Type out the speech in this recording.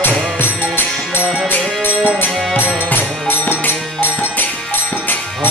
Krishna, Hare Hare.